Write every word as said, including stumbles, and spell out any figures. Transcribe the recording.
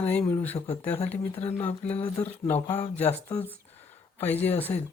नाही मिळू शकत. त्यासाठी मित्रांनो, आपल्याला जर नफा जास्तच पाहिजे असेल.